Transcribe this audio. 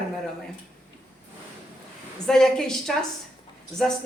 Фермерами. За якийсь час.